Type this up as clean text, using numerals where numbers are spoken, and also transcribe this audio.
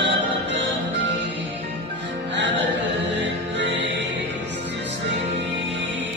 Above me, have a good place to sleep.